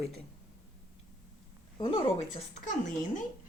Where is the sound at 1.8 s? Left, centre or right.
Left.